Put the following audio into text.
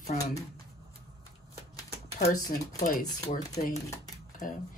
From person, place, or thing. Okay.